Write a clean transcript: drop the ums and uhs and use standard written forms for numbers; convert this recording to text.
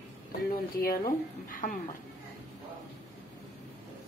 اللون ديالو محمر.